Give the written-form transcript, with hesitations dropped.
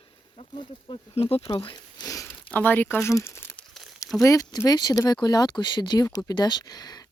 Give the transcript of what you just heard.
Так може спосіб. Ну, попробуй. А Варі кажу, вивчи давай колядку, щедрівку, підеш.